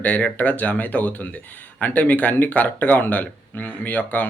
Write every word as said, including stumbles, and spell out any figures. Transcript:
డైరెక్ట్గా జమ అయితే అవుతుంది. అంటే మీకు అన్నీ కరెక్ట్గా ఉండాలి. మీ యొక్క.